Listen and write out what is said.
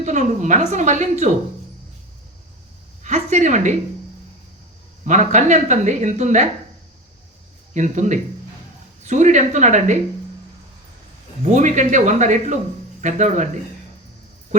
నువ్వు మనసును మళ్ళించు. ఆశ్చర్యం అండి. మన కన్ను ఎంత ఉంది? ఇంతుందా? ఇంతుంది. సూర్యుడు ఎంతున్నాడండి? భూమి కంటే 100 రెట్లు పెద్దవాడు అండి.